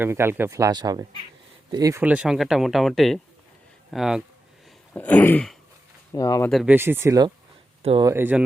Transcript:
আগামীকালকে ফ্লাশ হবে। তো এই ফুলের সংখ্যাটা মোটামুটি আমাদের বেশি ছিল, তো এই জন্য।